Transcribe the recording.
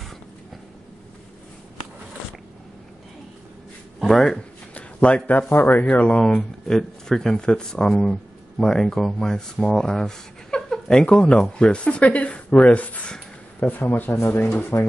Right? Like that part right here alone, it freaking fits on my ankle, my small ass ankle? No, wrist. Wrist. Wrists. That's how much I know the English language.